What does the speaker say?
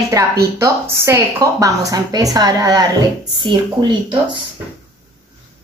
El trapito seco vamos a empezar a darle circulitos.